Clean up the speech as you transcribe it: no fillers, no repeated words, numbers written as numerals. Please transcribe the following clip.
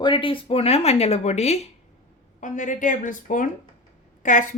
1 teaspoon മഞ്ഞൾ പൊടി, 1.5 table spoon.